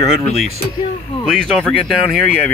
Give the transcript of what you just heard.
Your hood release. Please don't forget down here you have